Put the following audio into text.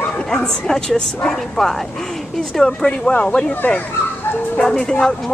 And such a sweetie pie. He's doing pretty well. What do you think? Got anything